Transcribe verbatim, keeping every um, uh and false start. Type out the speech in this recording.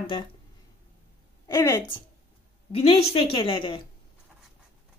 Evet, güneş lekeleri.